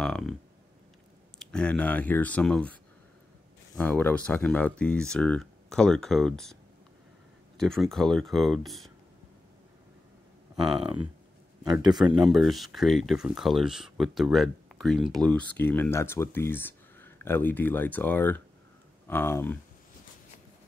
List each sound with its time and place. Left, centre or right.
0.0 s a sound: centre
1.4 s speech: centre
3.7 s speech: centre
10.5 s speech: centre
12.2 s speech: centre